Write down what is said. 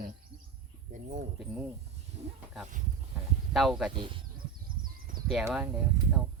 เป็นงู เป็นงูครับนั่นล่ะเต่ากะจิแปลว่าไงครับเต่า